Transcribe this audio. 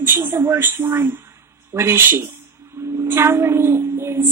She's the worst one. What is she? Kalani is.